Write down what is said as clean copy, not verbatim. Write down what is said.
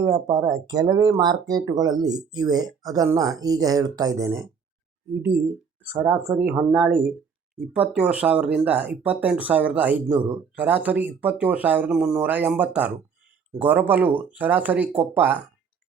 ವ್ಯಾಪಾರ ಕೆಲವೇ ಮಾರ್ಕೆಟುಗಳಲ್ಲಿ ಇವೆ, ಅದನ್ನು ಈಗ ಹೇಳುತ್ತಾ ಇದ್ದೇನೆ. ಇಡೀ ಸರಾಸರಿ ಹೊನ್ನಾಳಿ 27,000ದಿಂದ 28,500, ಸರಾಸರಿ 27,386. ಗೊರಬಲು ಸರಾಸರಿ ಕೊಪ್ಪ.